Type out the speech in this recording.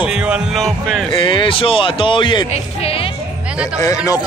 Iván López. Eso, a todo bien. ¿Es qué? Venga, No.